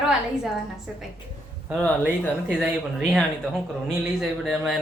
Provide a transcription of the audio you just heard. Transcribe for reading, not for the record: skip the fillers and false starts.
ફરવા લઈ જવાના છે કંઈક. ફરવા લઈ તો નથી જાય, પણ રિહાણી તો શું કરવું, નહીં લઈ જાય પડે એમાં.